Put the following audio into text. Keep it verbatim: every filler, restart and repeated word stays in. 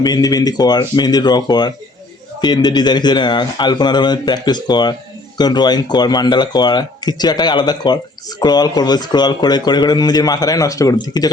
মেহেন্দি মেহেন্দি কর, মেহেন্দি ড্র কর, পেন দিয়ে ডিজাইন ফিজাইন আঁক, আলপনা প্র্যাকটিস কর, কোনো ড্রয়িং কর, মান্ডালা কর, কিছু একটা আলাদা কর। স্ক্রল করবো, স্ক্রল করে করে করে নিজের মাথাটাই নষ্ট করে দিচ্ছি কিছু।